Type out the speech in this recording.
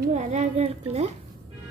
ரொம்ப அழகாக இருக்குல்ல?